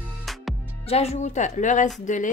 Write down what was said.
J'ajoute le reste de lait.